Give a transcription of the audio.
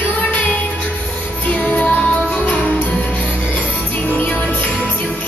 Your name, feel all the wonder, lifting your dreams. You.